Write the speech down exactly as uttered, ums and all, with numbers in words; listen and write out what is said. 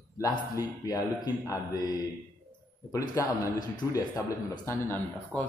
Lastly, we are looking at the, the political organization through the establishment of standing army. Of course,